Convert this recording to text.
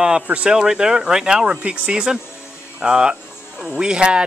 For sale right there. Right now we're in peak season. We had